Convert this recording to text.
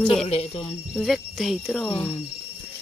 Leh vek thei tiraw.